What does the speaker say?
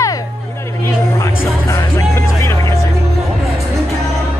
He's not even using the rock sometimes. Like, put his feet up against it.